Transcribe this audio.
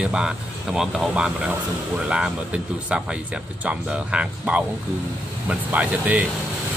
បាទតម្រាំទៅរកបាន169ដុល្លារមកទិញទូរស័ព្ទហើយស្រាប់ទៅចំទៅហាងក្បោកគឺមិនសប្បាយចិត្តទេ។